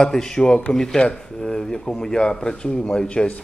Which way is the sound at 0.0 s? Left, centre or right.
Centre.